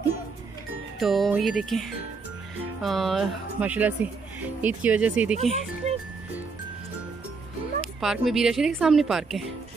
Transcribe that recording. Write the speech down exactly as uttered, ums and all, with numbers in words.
तो ये देखें माशाल्लाह से ईद की वजह से ये देखें पार्क में भी रश है, सामने पार्क है।